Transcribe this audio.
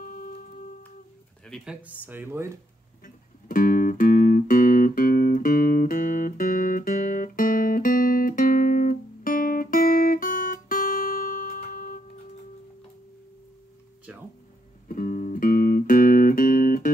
For the heavy picks, celluloid. Gel.